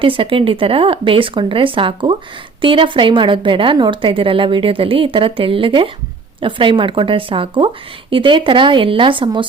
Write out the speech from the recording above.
Second ಈ ಥರ ಬೇಯಿಸ್ಕೊಂಡ್ರೆ ಸಾಕು. ತೀರಾ ಫ್ರೈ ಮಾಡೋದು ಬೇಡ. ನೋಡ್ತಾ ಇದ್ದೀರಲ್ಲ ವಿಡಿಯೋದಲ್ಲಿ, ಈ ಥರ ತೆಳ್ಳಗೆ ಫ್ರೈ ಮಾಡಿಕೊಂಡ್ರೆ ಸಾಕು. ಇದೇ ಥರ ಎಲ್ಲ ಸಮೋಸ.